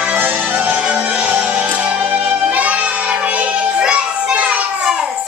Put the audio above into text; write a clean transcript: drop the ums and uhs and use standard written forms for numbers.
Merry Christmas!